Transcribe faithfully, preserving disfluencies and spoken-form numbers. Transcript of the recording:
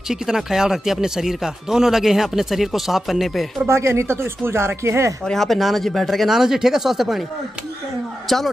कितना ख्याल रखती है अपने शरीर का। दोनों लगे हैं अपने शरीर को साफ करने पे। और बाकी अनीता तो स्कूल जा रखी है और यहाँ पे नाना जी बैठ रखे। नाना जी ठीक है, स्वास्थ्य पानी चलो।